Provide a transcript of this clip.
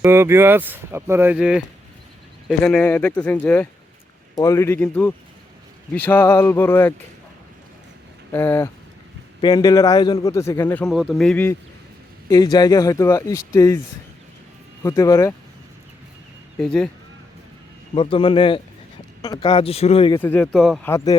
তো ভিউয়ার্স, আপনারা এই যে এখানে দেখতেছেন যে অলরেডি কিন্তু বিশাল বড় এক প্যান্ডেলের আয়োজন করতেছে এখানে। সম্ভবত মেবি এই জায়গায় হয়তো বা স্টেজ হতে পারে। এই যে বর্তমানে কাজ শুরু হয়ে গেছে, যেহেতু হাতে।